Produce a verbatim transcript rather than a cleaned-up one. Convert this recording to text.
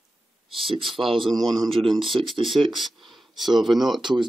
six thousand one hundred sixty-six. So the Note two is